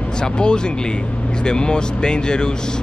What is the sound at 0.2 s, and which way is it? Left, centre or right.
Speech, left.